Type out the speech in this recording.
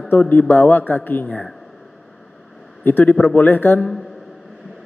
Atau di bawah kakinya. Itu diperbolehkan.